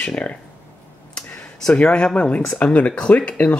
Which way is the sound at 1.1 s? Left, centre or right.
Centre.